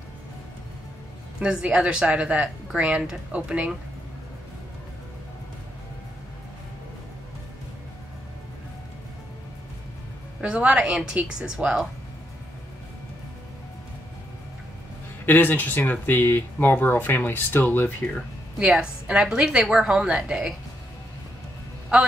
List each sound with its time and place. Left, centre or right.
1.4 s speech: centre
10.4 s speech: centre
15.2 s speech: left
18.6 s speech: centre